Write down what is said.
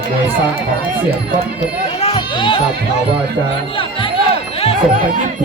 มวยสร้างของเสี่ยก๊อฟครับ ทราบข่าวว่าจะ ส่งไปญี่ปุ่น